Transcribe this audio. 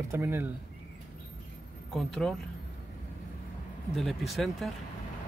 También el control del Epicenter.